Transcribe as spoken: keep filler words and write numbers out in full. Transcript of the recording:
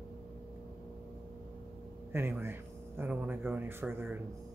Anyway, I don't want to go any further and